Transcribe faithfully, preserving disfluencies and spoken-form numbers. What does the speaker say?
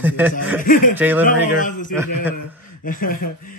No one Jalen Reagor. wants to see Jalen.